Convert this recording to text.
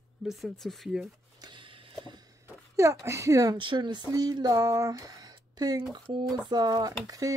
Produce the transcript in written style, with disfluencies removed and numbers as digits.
Ein bisschen zu viel. Ja, hier ein schönes Lila, Pink, Rosa, ein Creme.